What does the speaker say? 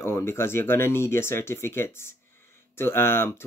Own, because you're gonna need your certificates to